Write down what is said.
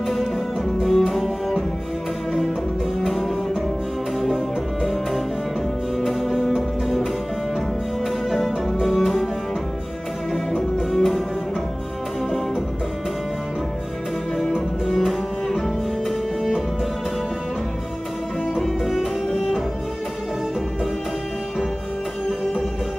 (no speech)